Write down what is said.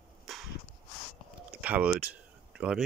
Powered driving.